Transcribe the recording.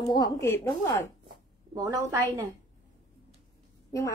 Mua không kịp, đúng rồi. Bộ nâu tây nè. Nhưng mà.